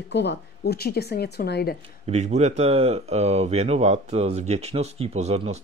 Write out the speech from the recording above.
Děkovat. Určitě se něco najde. Když budete věnovat s vděčností pozornost.